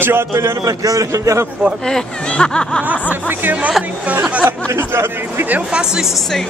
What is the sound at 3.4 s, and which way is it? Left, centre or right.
Speech, right.